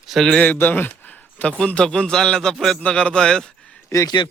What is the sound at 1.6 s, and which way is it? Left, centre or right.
A man's voice, centre.